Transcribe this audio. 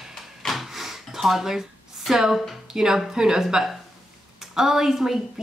Toddlers. So, you know, who knows, but oh, he's my